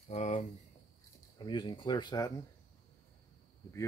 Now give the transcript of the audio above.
I'm using clear satin, the